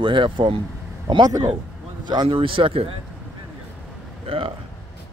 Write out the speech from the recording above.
We're here from a month ago, January 2nd. Yeah.